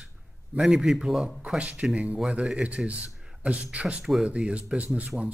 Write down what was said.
Many people are questioning whether it is as trustworthy as Business One.